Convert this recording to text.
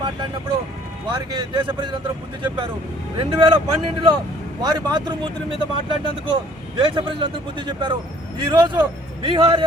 మాట్లాడినప్పుడు వారికి దేశ ప్రజలందరూ బుద్ధి చెప్పారు. 2012లో వారి మాతృమూర్తుల మీద మాట్లాడినందుకు దేశ ప్రజలందరూ బుద్ధి చెప్పారు. ఈరోజు బీహార్.